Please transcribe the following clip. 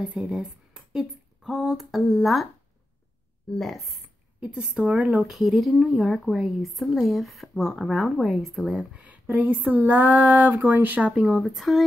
I say this? It's called Lotless. It's a store located in New York where I used to live. Well, around where I used to live. But I used to love going shopping all the time.